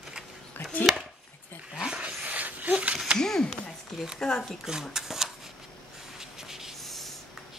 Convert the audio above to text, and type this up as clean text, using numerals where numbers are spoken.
こっち？こっちだった？うん。何が好きですか、ガキくんは。